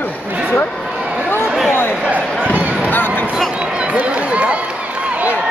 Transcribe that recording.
Is this right? Good boy. I don't think so. Yeah.